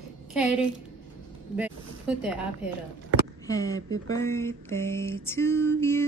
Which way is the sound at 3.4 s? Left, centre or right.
Centre.